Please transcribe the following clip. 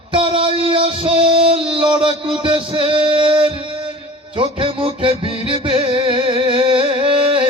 তারাই আসল লড়াকু দেশের চোখে মুখে বীরবে।